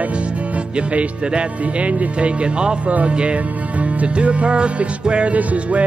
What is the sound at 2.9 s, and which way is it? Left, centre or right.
Music, right.